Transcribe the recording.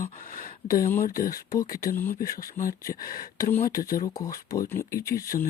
Де є мир, де є спокій, де нема більше смерті. Тримайте за руку Господню, ідіть за ним.